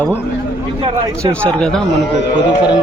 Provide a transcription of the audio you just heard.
చూస్తారు కదా, మనకు పొదుపు.